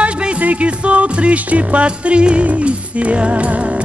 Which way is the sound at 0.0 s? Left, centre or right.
Right.